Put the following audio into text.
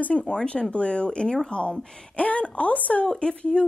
Using orange and blue in your home, and also if you